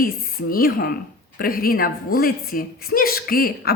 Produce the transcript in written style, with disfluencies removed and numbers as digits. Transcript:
Із снігом, при грі на вулиці, сніжки.